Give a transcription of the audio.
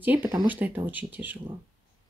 Потому что это очень тяжело.